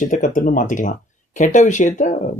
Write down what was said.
கற்றுன்னு மாற்றிக்கலாம். கெட்ட விஷயத்த.